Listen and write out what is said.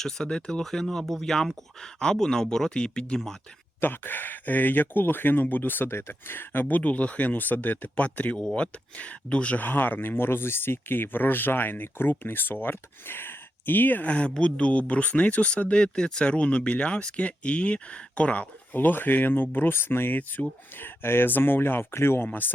Садити лохину або в ямку, або наоборот її піднімати. Так, яку лохину буду садити? Буду лохину садити Патріот, дуже гарний, морозостійкий, врожайний, крупний сорт. І буду брусницю садити, це руну білявське і корал. Лохину, брусницю замовляв Кліома.